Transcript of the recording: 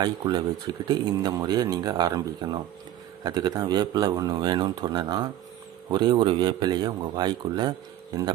வாய்க்குள்ளே வச்சுக்கிட்டு இந்த முறையை நீங்கள் ஆரம்பிக்கணும். அதுக்கு தான் வேப்பிலை ஒன்று வேணும்னு சொன்னேன்னா, ஒரே ஒரு வேப்பிலையை உங்கள் வாய்க்குள்ளே எந்த